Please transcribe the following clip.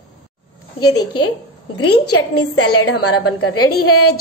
ये देखिए ग्रीन चटनी सैलेड हमारा बनकर रेडी है।